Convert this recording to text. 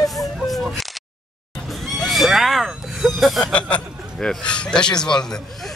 Jest. Też jest wolny.